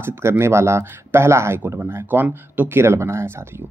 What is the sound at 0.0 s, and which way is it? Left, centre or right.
Speech, right.